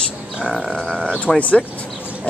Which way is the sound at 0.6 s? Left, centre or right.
Centre.